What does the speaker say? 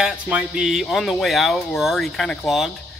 Cats might be on the way out or already kind of clogged.